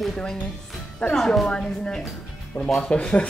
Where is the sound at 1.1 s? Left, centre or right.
Centre.